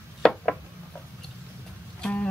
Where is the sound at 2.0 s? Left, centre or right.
Centre.